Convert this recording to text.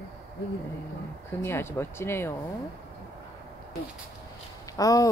네, 금이 아주 멋지네요. 아우.